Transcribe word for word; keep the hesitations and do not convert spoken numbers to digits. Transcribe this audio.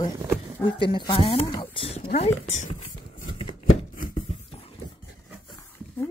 But we finna find out, right?